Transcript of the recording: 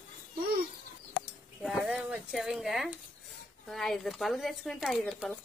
యాదో వచ్చావు ఇంకా 5 రూపాయలకు తెచ్చుకుంటే 5 రూపాయలకు.